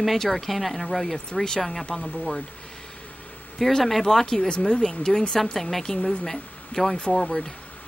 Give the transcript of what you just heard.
Major arcana in a row, you have three showing up on the board. Fears that may block you is moving, doing something, making movement, going forward.